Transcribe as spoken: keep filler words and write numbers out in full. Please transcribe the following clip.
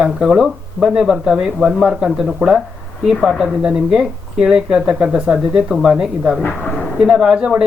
ಅಂಕಗಳು ಬಂದೇ ಬರ್ತವೆ. ಒನ್ ಮಾರ್ಕ್ ಅಂತಲೂ ಕೂಡ ಈ ಪಾಠದಿಂದ ನಿಮಗೆ ಕೇಳೇ ಕೇಳ್ತಕ್ಕಂಥ ಸಾಧ್ಯತೆ ತುಂಬಾ ಇದ್ದಾವೆ. ಇನ್ನು ರಾಜ ಒಡೆಯ.